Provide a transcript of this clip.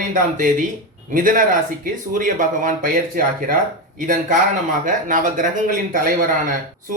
15ஆம் தேதி மிதுன ராசிக்கு சூரிய பகவான் பெயர்ச்சி ஆகிறார். இதன் காரணமாக நவ கிரகங்களின் தலைவரான